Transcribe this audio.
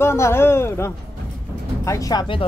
Koj ntag no. Haib tshaj peb tau.